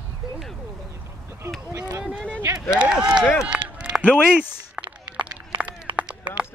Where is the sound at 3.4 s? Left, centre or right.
Centre.